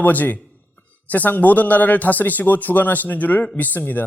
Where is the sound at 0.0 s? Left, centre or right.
Left.